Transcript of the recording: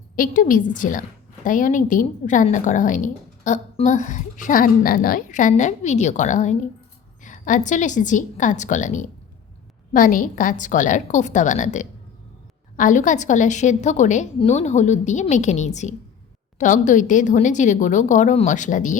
একটু বিজি ছিলাম, তাই অনেক দিন রান্না করা হয়নি। রান্না নয়, রান্নার ভিডিও করা হয়নি। আজ চলে এসেছি কাঁচকলা নিয়ে, মানে কাঁচকলার কোফতা বানাতে। আলু কাঁচকলা সেদ্ধ করে নুন হলুদ দিয়ে মেখে নিয়েছি। টক দইতে ধনে জিরে গুঁড়ো, গরম মশলা দিয়ে।